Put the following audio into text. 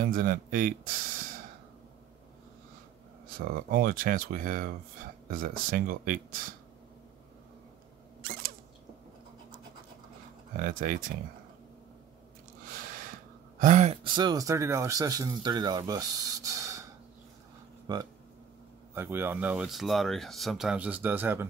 Ends in an 8. So the only chance we have is that single 8. And it's 18. Alright, so $30 session, $30 bust. But like we all know, it's lottery. Sometimes this does happen.